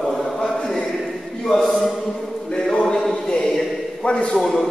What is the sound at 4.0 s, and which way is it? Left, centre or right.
Speech, left.